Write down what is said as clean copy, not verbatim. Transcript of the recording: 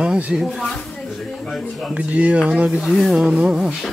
Где она, где она?